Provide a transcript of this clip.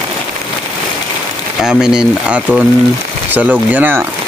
Amo ini an aton salog yana.